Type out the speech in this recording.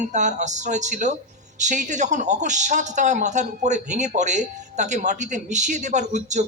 তার আশ্রয় ছিল, সেইটা যখন অকস্মাৎ তার মাথার উপরে ভেঙে পড়ে, তাকে মাটিতে মিশিয়ে দেবার উদ্যোগ।